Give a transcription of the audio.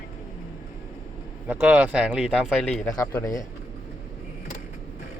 แล้วก็แสงหรี่ตามไฟหรี่นะครับตัวนี้